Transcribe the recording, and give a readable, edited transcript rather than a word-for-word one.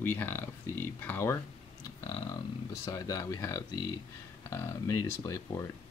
We have the power. Beside that, we have the mini DisplayPort.